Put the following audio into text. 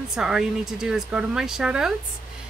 So all you need to do is go to my shout outs.